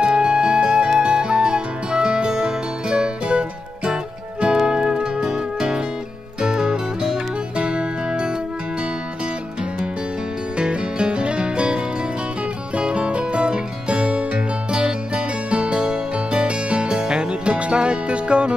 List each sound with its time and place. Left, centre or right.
0.0 s music: right
5.2 s music: centre
10.6 s music: right